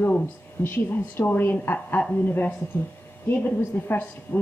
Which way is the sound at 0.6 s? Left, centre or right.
Left.